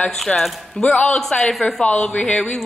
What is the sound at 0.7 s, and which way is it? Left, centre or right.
Speech, left.